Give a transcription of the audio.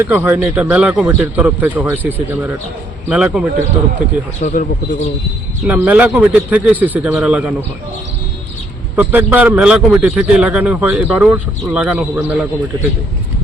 থেকে হয়নি, এটা মেলা কমিটির তরফ থেকে হয়। সিসি ক্যামেরাটা মেলা কমিটির তরফ থেকে হয়। সরকারের পক্ষ থেকে কোনো? না, মেলা কমিটির থেকেই সিসি ক্যামেরা লাগানো হয়। প্রত্যেকবার মেলা কমিটি থেকেই লাগানো হয়, এবারও লাগানো হবে মেলা কমিটি থেকে।